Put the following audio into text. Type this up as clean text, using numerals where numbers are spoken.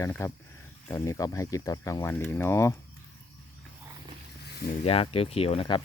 นะครับ ตอนนี้ก็มาให้กินตอนกลางวันอีกเนาะ มีหญ้าเขียวๆนะครับ